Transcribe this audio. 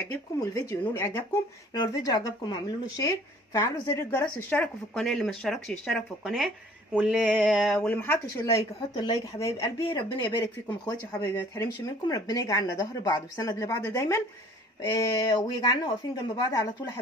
يعجبكم والفيديو ينول إعجابكم. لو الفيديو عجبكم اعملوا له share، فعلوا زر الجرس، واشتركوا في القناة، اللي ما اشتركش يشترك في القناة، واللي ما حطش ال like يحط ال like. يا حبايب قلبي ربنا يبارك فيكم اخواتي وحبايبي، ما تحرمش منكم، ربنا يجعلنا ظهر بعض وسند لبعض دايما، ويجعلنا واقفين جنب بعض على طول.